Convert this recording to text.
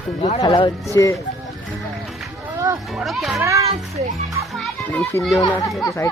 খেলা হচ্ছে। সাইড।